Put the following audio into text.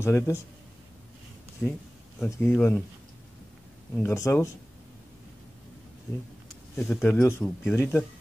Aretes, ¿sí? Aquí iban engarzados, ¿sí? Este perdió su piedrita.